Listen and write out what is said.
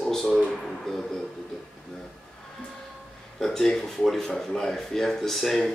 Also the thing for 45 Live. We have the same.